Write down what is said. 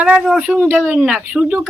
রসুন দেবেন না, শুধু।